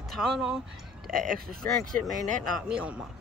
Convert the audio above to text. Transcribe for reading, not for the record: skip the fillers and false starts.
Tylenol, that extra strength shit, man, that knocked me on my